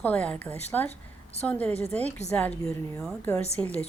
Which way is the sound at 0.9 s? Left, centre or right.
Left.